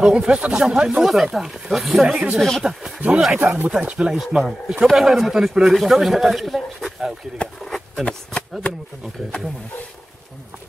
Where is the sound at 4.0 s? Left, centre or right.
Centre.